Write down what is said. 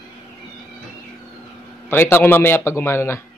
Pakita ko mamaya pag gumana na.